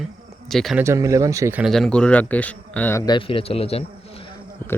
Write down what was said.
যেখানে জন্মিলেবান সেইখানে যান, গুরুর আজ্ঞায় ফিরে চলে যান।